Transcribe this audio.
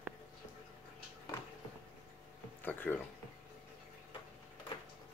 Takıyorum.